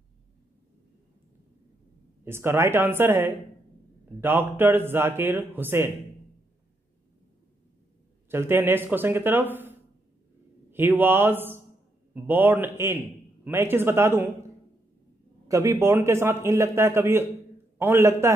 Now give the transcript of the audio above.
इसका right answer है doctor Zakir Hussain. चलते हैं नेक्स्ट क्वेश्चन की तरफ। He was born in, मैं एक चीज बता दूं, कभी बॉर्न के साथ इन लगता है, कभी ऑन लगता।